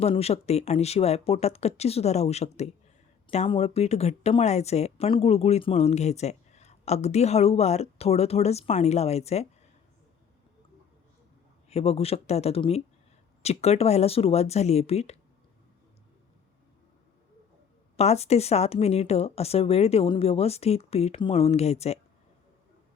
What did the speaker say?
बनू शकते आणि शिवाय पोटात कच्चीसुद्धा राहू शकते. त्यामुळं पीठ घट्ट मळायचं आहे, पण गुळगुळीत मळून घ्यायचं आहे. अगदी हळूवार थोडं थोडंच पाणी लावायचं आहे. हे बघू शकता आता तुम्ही, चिकट व्हायला सुरुवात झाली आहे पीठ. 5 ते 7 मिनिटं असं वेळ देऊन व्यवस्थित पीठ मळून घ्यायचं आहे.